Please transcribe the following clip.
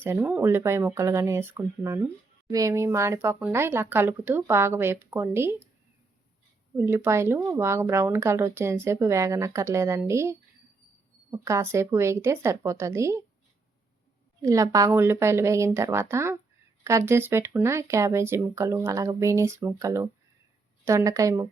ఉల్లిపాయ ముక్కలుగానే వేసుకుంటున్నాను. ఇవేమి మాడిపోకుండా ఇలా కలుపుతూ బాగా వేపుకోండి. ఉల్లిపాయలు బాగా బ్రౌన్ కలర్ వచ్చేసేపు వేగనక్కర్లేదండి, కాసేపు వేగితే సరిపోతుంది. ఇలా బాగా ఉల్లిపాయలు వేగిన తర్వాత కట్ చేసి పెట్టుకున్న క్యాబేజీ ముక్కలు, అలాగే బీనీస్ ముక్కలు, దొండకాయ ముక్కలు.